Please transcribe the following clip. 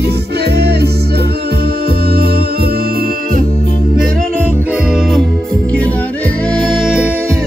Tristeza, pero loco quedaré.